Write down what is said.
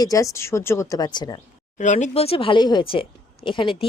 Just সহ্য করতে পারছে না। রনিত বলছে ভালোই হয়েছে, এখানে।